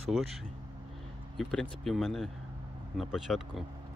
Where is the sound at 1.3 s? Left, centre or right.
Centre.